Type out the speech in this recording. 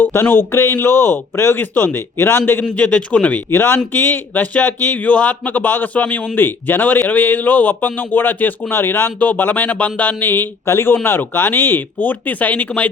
తను ఉక్రెయిన్ లో ప్రయోగిస్తోంది. ఇరాన్ దగ్గర నుంచే తెచ్చుకున్నవి. ఇరాన్ కి రష్యాకి వ్యూహాత్మక భాగస్వామ్యం ఉంది. జనవరి 25లో ఒప్పందం కూడా చేసుకున్నారు. ఇరాన్ తో బలమైన బంధాన్ని కలిగి ఉన్నారు. కానీ పూర్తి సైనిక